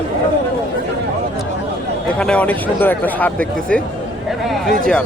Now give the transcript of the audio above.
এখানে অনেক সুন্দর একটা সার দেখতেছি, ফ্রিজিয়ান।